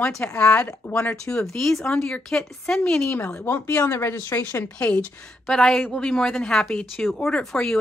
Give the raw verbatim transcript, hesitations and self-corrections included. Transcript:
Want to add one or two of these onto your kit, send me an email. It won't be on the registration page, but I will be more than happy to order it for you.